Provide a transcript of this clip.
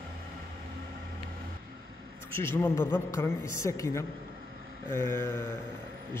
Tewc ij lmenḍer d ameqqran i ssakina.